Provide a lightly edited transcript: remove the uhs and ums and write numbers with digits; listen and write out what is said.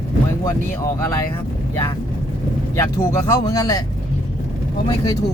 หวยงวดนี้ออกอะไรครับ อยากถูกกับเขาเหมือนกันแหละ เพราะไม่เคยถูก